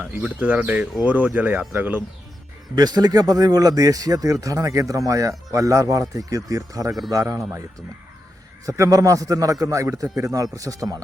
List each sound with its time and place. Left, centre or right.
0.0 s speech: right
2.7 s a man's voice: right
8.6 s a man's voice: right